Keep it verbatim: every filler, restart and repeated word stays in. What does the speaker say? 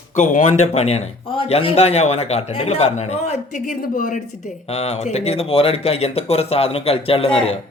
ഒക്കെ ഓന്റെ പണിയാണ്. എന്താ ഞാൻ ഓനെ കാട്ടണ്ടേ? നിങ്ങൾ പറഞ്ഞാണേ. ഓ, ഒറ്റയ്ക്ക് ഇരുന്ന് ബോറടിച്ചിട്ടേ. ആ, ഒറ്റയ്ക്ക് ഇരുന്ന് ബോറടിക്കാൻ എന്തൊക്കെ ഓരോ സാധനം കളിച്ചാളെന്നറിയോ?